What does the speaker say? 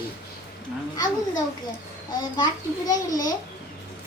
আগুন দাও কে? বাতি পুড়ে গেলে।